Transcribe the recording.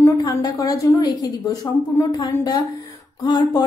ঠান্ডা করার জন্য রেখে দিব। সম্পূর্ণ ঠান্ডা হওয়ার পর।